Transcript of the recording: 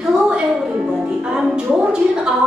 Hello everybody, I'm Georgian.